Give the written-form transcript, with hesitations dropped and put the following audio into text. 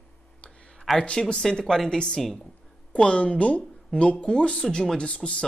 Artigo 145. Quando, no curso de uma discussão,